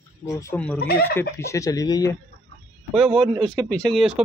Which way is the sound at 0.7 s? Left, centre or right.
Left.